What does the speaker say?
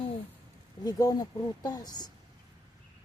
Ligaw na prutas.